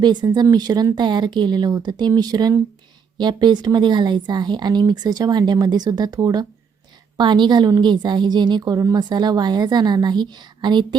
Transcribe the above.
बेसनचं मिश्रण तयार केलेलं होतं ते मिश्रण या पेस्टमध्ये घालायचं आहे आणि मिक्सरच्या भांड्यामध्ये सुद्धा थोडं पाणी घालून घ्यायचं आहे, जेणेकरून मसाला वाया जाणार नाही आणि ते.